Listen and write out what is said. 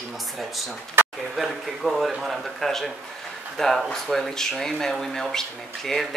Srećno. Velike govore, moram da kažem da u svoje lično ime, u ime opštine Pljevlja,